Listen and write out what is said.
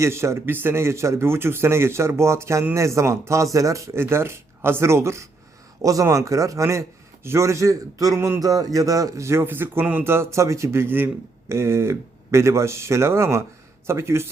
Geçer, bir sene geçer, 1,5 sene geçer. Bu hat kendini ne zaman tazeler, eder, hazır olur. O zaman kırar. Hani jeoloji durumunda ya da jeofizik konumunda tabii ki bildiğim belli başlı şeyler var ama tabii ki üst